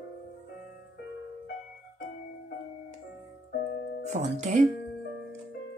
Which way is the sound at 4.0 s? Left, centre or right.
Right.